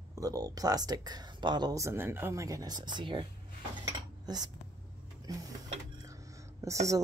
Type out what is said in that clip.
Little plastic bottles, and then, oh my goodness, let's see here. This is a